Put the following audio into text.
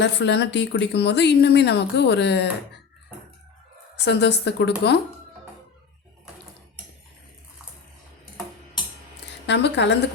கலர்ஃபுல்லான டீ குடிக்கும் போது இன்னுமே நமக்கு ஒரு சந்தோஷத்தை கொடுக்கும். நம்ம கலந்து.